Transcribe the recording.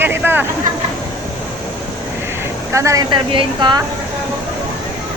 Ito. Ikaw na rin interviewin ko.